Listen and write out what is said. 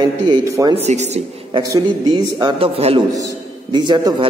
98.63. Actually these are the values. These are the values.